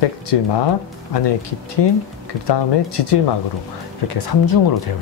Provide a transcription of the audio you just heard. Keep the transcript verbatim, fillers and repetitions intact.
단백질막, 안에 키틴, 그 다음에 지질막으로 이렇게 삼중으로 되어